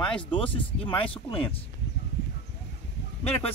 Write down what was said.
Mais doces e mais suculentos. Primeira coisa